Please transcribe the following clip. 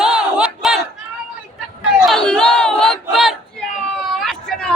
আল্লাহু আকবার, আল্লাহু আকবার।